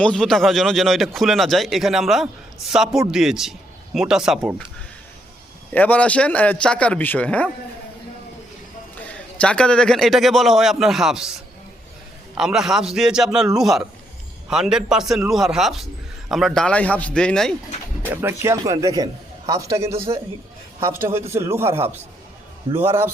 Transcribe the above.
মজবুত থাকার জন্য যেন এটা খুলে না যায়, এখানে আমরা সাপোর্ট দিয়েছি, মোটা সাপোর্ট। এবার আসেন চাকার বিষয়। হ্যাঁ, চাকাতে দেখেন, এটাকে বলা হয় আপনার হাফস। আমরা হাফস দিয়েছি আপনার লোহার, 100% লোহার হাফস। আমরা ডালাই হাফস দেই নাই। আপনার খেয়াল করেন, দেখেন হাফসটা কিন্তু হাফসটা হইতেছে লোহার হাফস, লোহার হাফস।